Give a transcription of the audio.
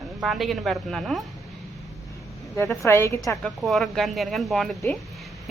బాండి గిన్నె పెడుతున్నాను. ఇదైతే ఫ్రైకి చక్క కూరకు కానీ దేనికని బాగుండిద్ది.